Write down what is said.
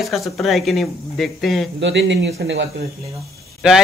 इसका 70 है कि नहीं देखते हैं, 2-3 दिन यूज करने के बाद पता चलेगा।